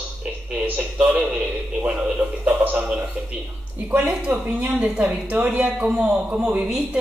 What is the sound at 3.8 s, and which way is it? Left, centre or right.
A woman's voice, right.